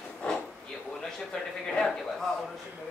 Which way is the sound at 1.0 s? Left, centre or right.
Centre.